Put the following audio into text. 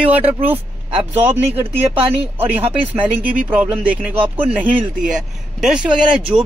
Water proof, absorb नहीं करती है पानी और यहाँ पे स्मेलिंग की भी प्रॉब्लम देखने को आपको नहीं मिलती है। डस्ट वगैरह जो।